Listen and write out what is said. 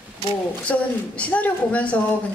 뭐 우선 시나리오 보면서.